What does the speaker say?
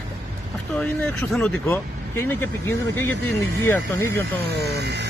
Αυτό είναι εξουθενωτικό και είναι και επικίνδυνο και για την υγεία των ίδιων των